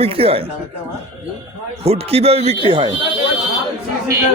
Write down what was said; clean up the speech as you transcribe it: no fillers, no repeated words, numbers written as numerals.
বিক্রি হয়? ফুট কিভাবে বিক্রি হয়?